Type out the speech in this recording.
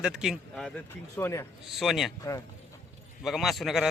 आदत किंग. आदत किंग सोन्या. सोन्या. हा. बघा, मासुनगर.